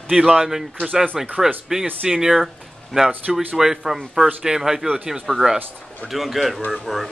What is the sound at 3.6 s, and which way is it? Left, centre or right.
Speech, centre.